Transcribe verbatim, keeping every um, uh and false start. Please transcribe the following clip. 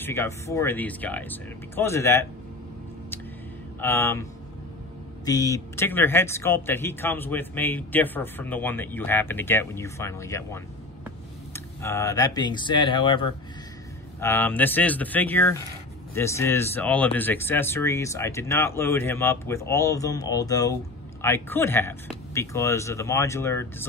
We got four of these guys, and because of that, um, the particular head sculpt that he comes with may differ from the one that you happen to get when you finally get one. Uh, that being said, however, um, this is the figure. This is all of his accessories. I did not load him up with all of them, although I could have, because of the modular design.